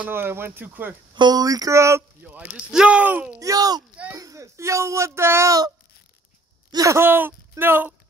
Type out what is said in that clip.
No, I went too quick. Holy crap. Yo, I just Yo! Yo! Jesus. Yo, what the hell? Yo! No!